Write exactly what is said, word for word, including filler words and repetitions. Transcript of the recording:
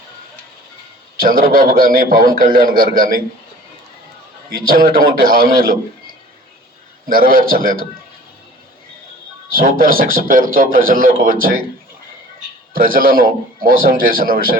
చంద్రబాబు కానీ పవన్ కళ్యాణ్ గారు కానీ ఇచ్చినటువంటి హామీలు నెరవేర్చలేదు. సూపర్ సిక్స్ పేరుతో ప్రజల్లోకి వచ్చి ప్రజలను మోసం చేసిన విషయం.